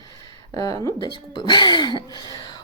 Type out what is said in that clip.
Ну, десь купив.